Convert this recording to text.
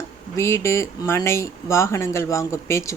வீடு, மனை, வாகனங்கள் வாங்கும் பேச்சு.